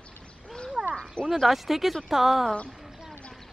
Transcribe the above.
우와. 오늘 날씨 되게 좋다.